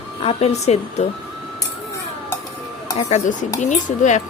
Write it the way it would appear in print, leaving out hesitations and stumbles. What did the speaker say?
Apple সেদ্ধ। একাদশীর দিনই শুধু।